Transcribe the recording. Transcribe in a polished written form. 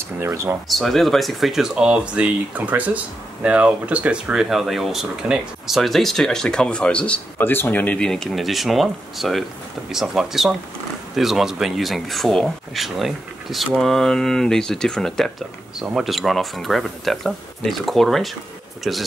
In there as well. So they're the basic features of the compressors. Now we'll just go through how they all sort of connect. So these two actually come with hoses, but this one you'll need to get an additional one. So that'd be something like this one. These are the ones we've been using before. Actually, this one needs a different adapter. So I might just run off and grab an adapter. It needs a 1/4 inch, which is this.